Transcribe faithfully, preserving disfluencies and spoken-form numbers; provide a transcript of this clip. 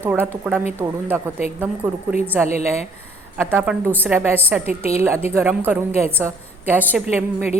थोडा तुकडा मी तोडून दाखवते, एकदम कुरकुरीत झालेला आहे. आता आपण दुसऱ्या बॅचसाठी तेल आधी गरम करून घ्यायचं. गॅसची फ्लेम मिडियम.